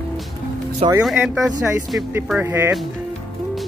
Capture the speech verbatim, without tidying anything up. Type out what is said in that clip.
So yung entrance niya is fifty per head.